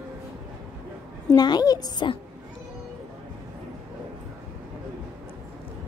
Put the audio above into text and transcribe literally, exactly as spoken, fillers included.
Nice.